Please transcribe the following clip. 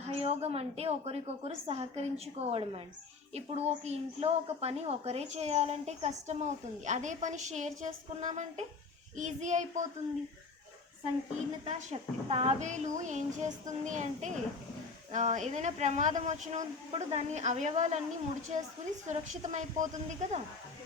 సహయోగం అంటే ఒకరికొకరు సహకరించుకోవడం అండి. ఇప్పుడు ఒక ఇంట్లో ఒక పని ఒకరే చేయాలంటే కష్టం అవుతుంది. అదే పని షేర్ చేసుకున్నామంటే ఈజీ అయిపోతుంది. సంకీర్ణత శక్తి. తాబేలు ఏం చేస్తుంది అంటే ఏదైనా ప్రమాదం వచ్చినప్పుడు దాని అవయవాలన్నీ ముడి చేసుకుని సురక్షితమైపోతుంది కదా.